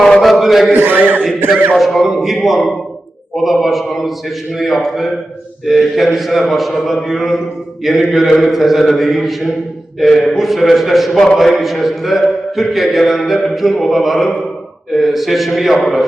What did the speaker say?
Arada dün Sayın Hikmet Başkanım Hilvan Oda Başkanımız seçimini yaptı. Kendisine başarılar diliyorum. Yeni görevini tezelediği için. Bu süreçte Şubat ayının içerisinde Türkiye genelinde bütün odaların seçimi yapılacak.